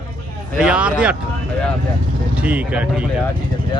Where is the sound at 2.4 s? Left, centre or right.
Centre.